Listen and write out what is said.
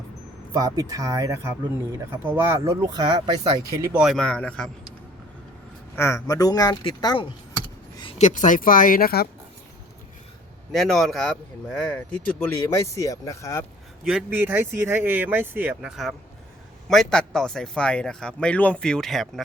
ฝาปิดท้ายนะครับ รุ่นนี้นะครับ เพราะว่ารถลูกค้าไปใส่เคลลี่บอยมานะครับ มาดูงานติดตั้ง เก็บสายไฟนะครับ แน่นอนครับเห็นไหมที่จุดบุหรี่ไม่เสียบนะครับ USB Type C Type A ไม่เสียบนะครับ ไม่ตัดต่อสายไฟนะครับ ไม่ร่วมฟิวส์แท็บนะ